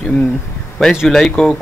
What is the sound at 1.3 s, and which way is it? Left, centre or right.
Speech, centre.